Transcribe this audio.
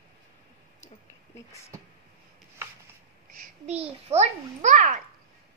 Okay, next. B for ball.